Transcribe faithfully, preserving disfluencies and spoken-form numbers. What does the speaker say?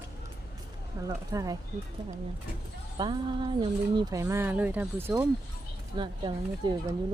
มาเลาะถ่ายคลิปถ่ายหยัง ป้ายังไม่มีไผมาเลยท่านผู้ชม น่าจะมาเจอกันอยู่.